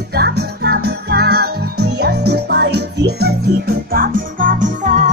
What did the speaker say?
Кап, кап, кап, я ступаю тихо, тихо, кап, кап, кап.